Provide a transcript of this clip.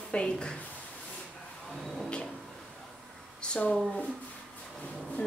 Fake. Okay. So.